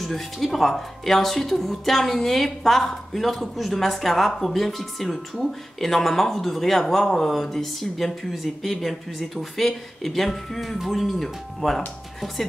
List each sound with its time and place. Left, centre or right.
0.0 s speech: centre